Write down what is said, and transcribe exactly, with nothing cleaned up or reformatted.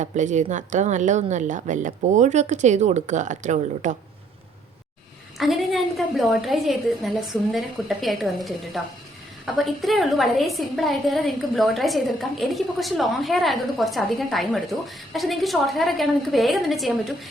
Apply ചെയ്യുന്നത് അത്ര നല്ലതൊന്നുമല്ല, വല്ലപ്പോഴുമൊക്കെ ചെയ്ത് കൊടുക്കുക, അത്രേ ഉള്ളൂ കേട്ടോ. അങ്ങനെ ഞാനിത് ബ്ലോ ഡ്രൈ ചെയ്ത് നല്ല സുന്ദര കുട്ടപ്പിയായിട്ട് വന്നിട്ടുണ്ട് കേട്ടോ. അപ്പോൾ ഇത്രയേ ഉള്ളൂ. വളരെ സിമ്പിൾ ആയിട്ട് തന്നെ നിങ്ങൾക്ക് ബ്ലോ ഡ്രൈ ചെയ്തെടുക്കാം. എനിക്കിപ്പോൾ കുറച്ച് ലോങ് ഹെയർ ആയതുകൊണ്ട് കുറച്ചധികം ടൈം എടുത്തു. പക്ഷേ നിങ്ങൾക്ക് ഷോർട്ട് ഹെയർ ഒക്കെ ആണെങ്കിൽ നിങ്ങൾക്ക് വേഗം തന്നെ ചെയ്യാൻ പറ്റും.